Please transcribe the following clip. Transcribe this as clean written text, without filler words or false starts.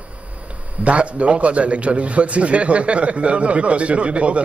That they don't call that electronic voting. No, because you call that.